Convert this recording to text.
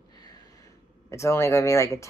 It's only going to be like a